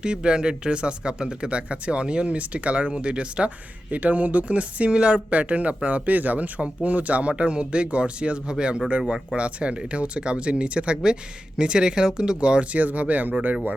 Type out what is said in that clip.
ব্র্যান্ডের ড্রেস আজকে আপনাদেরকে দেখাচ্ছি। অনিয়ন মিষ্টি কালারের মধ্যে এই ড্রেসটা, এটার মধ্যেও কিন্তু সিমিলার প্যাটার্ন আপনারা পেয়ে যাবেন। সম্পূর্ণ জামাটার মধ্যে গর্জিয়াসভাবে এমব্রয়ডারি ওয়ার্ক করা আছে। অ্যান্ড এটা হচ্ছে কামিজের নিচে থাকবে, নিচের এখানেও কিন্তু গর্জিয়াসভাবে এমব্রয়ডারি ওয়ার্ক।